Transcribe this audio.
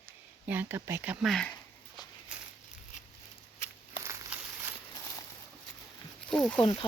ย่างกลับไปกลับมา ผู้คนเขา